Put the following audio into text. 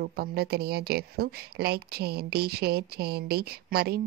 రూపంలో తెలియజేస్తూ లైక్ చేయండి, షేర్ చేయండి. మరిన్ని.